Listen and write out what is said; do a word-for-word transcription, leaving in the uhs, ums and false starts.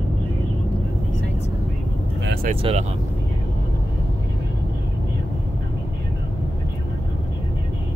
塞车。来塞车了哈。